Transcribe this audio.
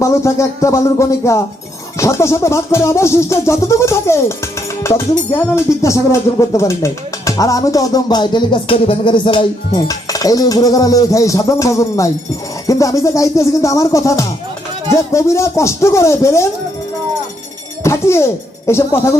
বালু থাকে একটা বালুর কণিকা, শত শত ভাগ করে অবশিষ্ট যতটুকু থাকে ততটুকু জ্ঞান আমি বিদ্যাসাগর অর্জন করতে পারি নাই। আর আমি তো অদম ভাই, টেলিকাস্ট করি, ভ্যান গাড়ি চালাই, হ্যাঁ, এই লিয়ে ঘুরে ঘুরে লয়ে খাই, সাধন ভজন নাই। কিন্তু আমি যে গাইতেছি কিন্তু আমার কথা না, যে কবিরা কষ্ট করে বেরেন খাটিয়ে এইসব কথাগুলো।